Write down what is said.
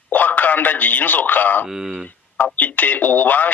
Ko akandagiye inzoka, afite ububasha.